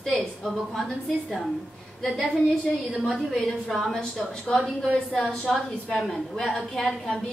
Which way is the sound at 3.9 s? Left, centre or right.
Centre.